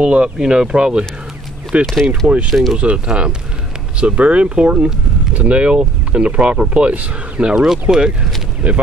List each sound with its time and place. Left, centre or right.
0.0 s speech: right
0.4 s speech: centre
1.7 s speech: right
2.5 s speech: centre
2.8 s speech: right
7.5 s speech: centre